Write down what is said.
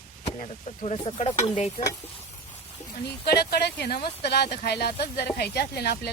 आणि आता थोडंसं कडक होऊन द्यायचं. आणि कडक कडक आहे ना, मस्त राहतं खायला. आताच जर खायचे असले ना आपल्याला.